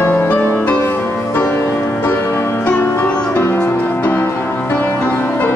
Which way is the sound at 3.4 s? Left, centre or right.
Left.